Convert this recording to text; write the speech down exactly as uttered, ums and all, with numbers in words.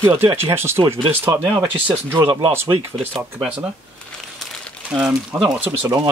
Yeah, I do actually have some storage for this type now. I've actually set some drawers up last week for this type of capacitor. Um, I don't know what took me so long.